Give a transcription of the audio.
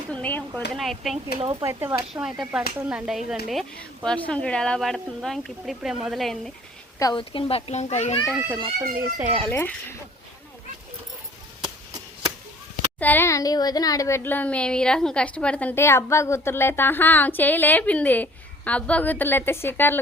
ఇంక వదిన అయితే ఇంక ఈ లోపు అయితే వర్షం అయితే పడుతుందండి. అయిగండి వర్షం చూడు ఎలా పడుతుందో. ఇంక ఇప్పుడిప్పుడే మొదలైంది. ఇంకా ఉతికిన బట్టలు ఇంకా అవి ఉంటే ఇంక మొత్తం తీసేయాలి. సరేనండి, వదిన ఆడబిడ్డలు మేము ఈ రకం కష్టపడుతుంటే అబ్బా కూతుర్లు అయితే ఆహా చేయి లేపింది. అబ్బా కూతుర్లు అయితే షికార్లు.